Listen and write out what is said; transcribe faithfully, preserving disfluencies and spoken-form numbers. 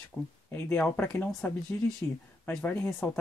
É ideal para quem não sabe dirigir, mas vale ressaltar.